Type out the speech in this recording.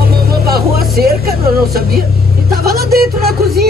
Mamãe barrou a cerca, nós não sabia. E tava lá dentro na cozinha.